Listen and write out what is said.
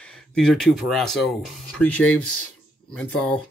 These are two Proraso pre-shaves, menthol.